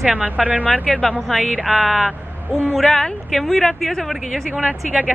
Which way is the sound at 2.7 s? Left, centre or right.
Centre.